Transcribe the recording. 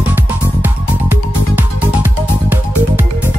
(no speech)